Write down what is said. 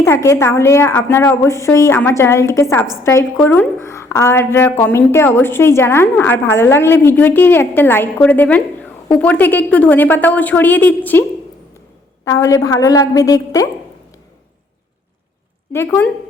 থাকে তাহলে আপনারা অবশ্যই আমার চ্যানেলটিকে সাবস্ক্রাইব করুন আর কমেন্টে অবশ্যই জানান। আর ভালো লাগলে ভিডিওটি একটা লাইক করে দেবেন। উপর থেকে একটু ধনেপাতাও ছড়িয়ে দিচ্ছি, তাহলে ভালো লাগবে দেখতে। দেখুন।